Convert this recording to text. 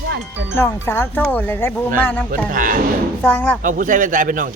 น้องสาวโทรเลยได้ผู้มานำกัน เพิ่นถ่า สร้างละ เอาผู้ใส่แว่นตาเป็นน้อง